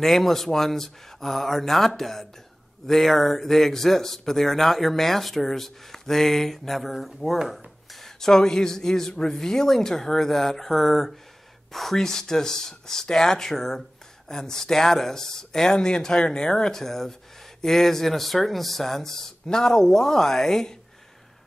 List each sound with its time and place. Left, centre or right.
0.0 s speech: centre